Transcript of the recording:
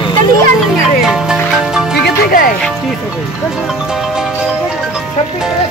ये कितने का है? 30 रुपए।